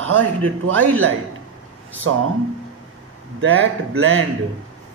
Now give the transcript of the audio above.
Hushed twilight song that blend.